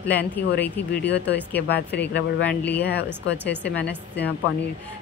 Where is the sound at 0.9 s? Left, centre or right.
Left.